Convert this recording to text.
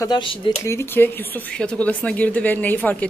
O kadar şiddetliydi ki Yusuf yatak odasına girdi ve neyi fark etti?